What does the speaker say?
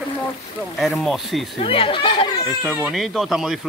Hermoso. Hermosísimo. Esto es bonito, estamos disfrutando.